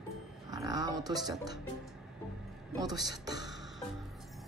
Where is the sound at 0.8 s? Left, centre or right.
Centre.